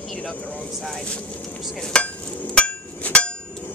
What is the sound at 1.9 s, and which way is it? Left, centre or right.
Hammer, centre.